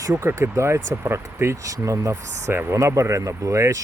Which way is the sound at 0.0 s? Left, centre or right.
Right.